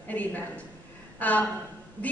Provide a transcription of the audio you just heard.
An event.